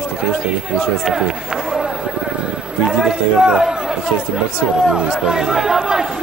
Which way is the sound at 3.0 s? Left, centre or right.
Centre.